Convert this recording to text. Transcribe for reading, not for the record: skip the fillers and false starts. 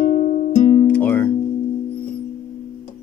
Or.